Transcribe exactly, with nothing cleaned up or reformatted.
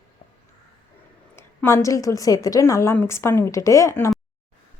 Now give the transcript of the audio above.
மஞ்சள் தூள் சேர்த்துட்டு நல்லா மிக்ஸ் பண்ணி விட்டுட்டு நம்ம.